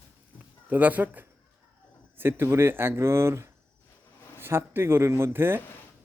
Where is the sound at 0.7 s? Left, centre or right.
Right.